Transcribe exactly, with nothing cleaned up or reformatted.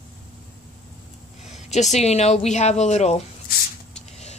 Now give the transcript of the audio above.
Just so you know, we have a little